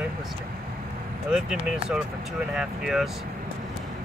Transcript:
Weightlifting. I lived in Minnesota for 2.5 years.